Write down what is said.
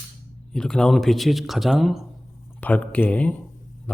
이렇게 나오는 빛이 가장 밝게.